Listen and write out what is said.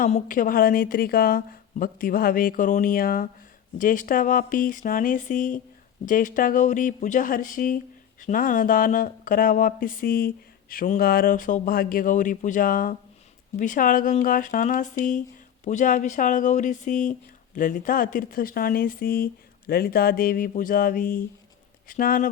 मुख्य भाळनेत्रिका भक्तिभावे करोनिया. ज्येष्ठा वापी स्नानेसी ज्येष्ठा गौरी पूजा हर्षी स्नानदान करावापिसी शृंगार सौभाग्य गौरी पूजा. विशाळ गंगा स्नानासी पूजा विशाळ गौरीसी ललिता तीर्थ स्नानेसी ललिता देवी पूजावी. स्नान.